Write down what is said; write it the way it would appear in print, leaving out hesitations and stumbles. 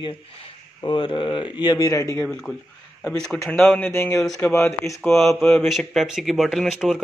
है और ये अभी रेडी है बिल्कुल। अब इसको ठंडा होने देंगे और उसके बाद इसको आप बेशक पेप्सी की बॉटल में स्टोर।